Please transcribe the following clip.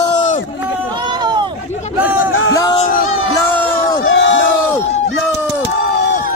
Blue, blue, blue, blue.